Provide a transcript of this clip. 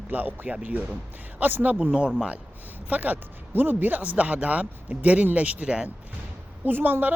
Okuyabiliyorum. Aslında bu normal. Fakat bunu biraz daha da derinleştiren uzmanlara